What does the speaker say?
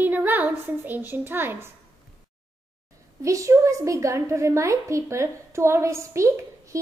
Been around since ancient times. Vishu was begun to remind people to always speak,